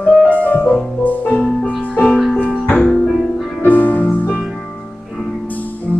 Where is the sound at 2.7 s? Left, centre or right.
Centre.